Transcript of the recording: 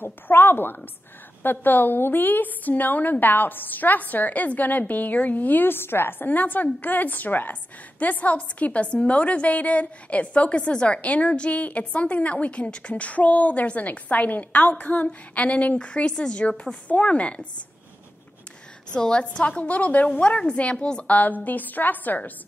Problems. But the least known about stressor is going to be your eustress, and that's our good stress. This helps keep us motivated. It focuses our energy. It's something that we can control. There's an exciting outcome, and it increases your performance. So let's talk a little bit. What are examples of these stressors?